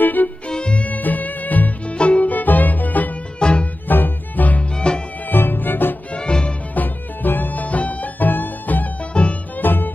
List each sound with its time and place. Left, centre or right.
0.0 s music: left
0.5 s music: centre
0.8 s music: left
3.3 s music: centre
3.9 s music: left
4.7 s music: centre
5.3 s music: left
6.1 s music: centre
6.7 s music: left
9.1 s music: left
9.6 s music: left